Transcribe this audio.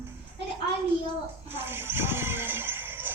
Hadi Ali'yi alalım.